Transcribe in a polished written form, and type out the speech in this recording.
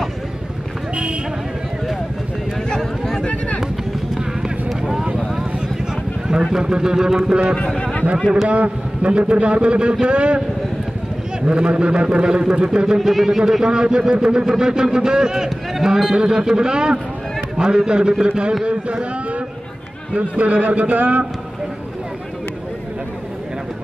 ଝାରସୁଗୁଡ଼ା, ସମ୍ବଲପୁର ବାହାର କଲେ ବଲକେ। ନିର୍ମାଣ ବାହାର କରବାର ଲାଗି କୋଶିଶ କରୁଛନ୍, କିନ୍ତୁ ଦେଖାଯାଉ କାଣା ହଉଛେ। ଫେର୍ ସମ୍ବଲପୁର ପାଇଛନ୍, କିନ୍ତୁ ବାହାର କଲେ ଝାରସୁଗୁଡ଼ା। ଆହୁରି ତାର ଭିତରେ ଫାଉଲ ଇଶାରା। ଫୁଲ ସ୍କୋର ହେବାର କଥା।